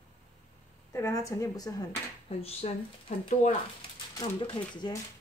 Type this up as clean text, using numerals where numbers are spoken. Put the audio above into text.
代表它沉淀不是很深很多啦。那我们就可以直接。